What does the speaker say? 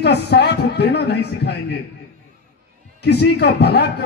का साथ देना नहीं सिखाएंगे, किसी का भला।